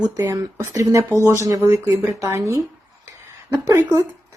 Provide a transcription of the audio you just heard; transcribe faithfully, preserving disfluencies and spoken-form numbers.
Бути острівне положення Великої Британії. Наприклад,